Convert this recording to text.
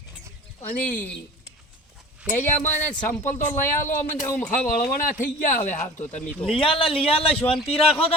અને તેજામાં ને સંપલ તો લઈ આલો અમને, આમ હવે હળવણા થઈ ગયા હવે હાલ તો તમે તો. લીયાલા લીયાલા, શાંતિ રાખો.